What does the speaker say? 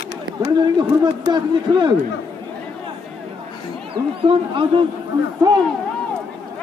Bir-biringga hurmat izzatingni qilib. Inson aziz inson.